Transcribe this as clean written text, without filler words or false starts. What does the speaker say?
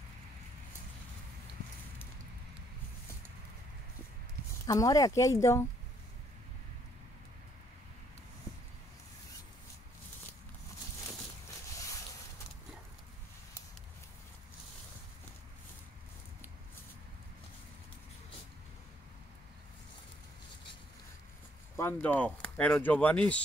Amore, aquí hay dos. Quando ero giovanissimo.